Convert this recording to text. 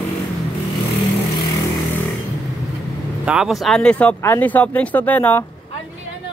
Tapos only soft drinks to, no? Only ano?